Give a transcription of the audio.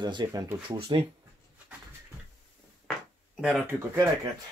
Ezen szépen tud csúszni. Berakjuk a kereket.